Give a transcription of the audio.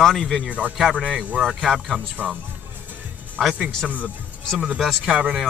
Vineyard, our Cabernet, where our cab comes from. I think some of the best Cabernet.